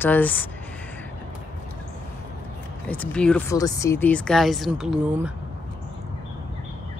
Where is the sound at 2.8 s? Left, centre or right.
Centre.